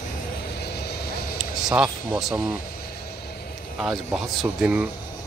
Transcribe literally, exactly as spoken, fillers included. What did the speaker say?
साफ मौसम, आज बहुत शुभ दिन।